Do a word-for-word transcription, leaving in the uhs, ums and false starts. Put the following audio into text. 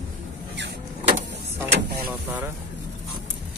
Salon holatlari.